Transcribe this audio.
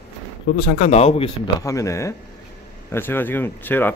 저도 잠깐 나와 보겠습니다. 화면에. 제가 지금 제일 앞.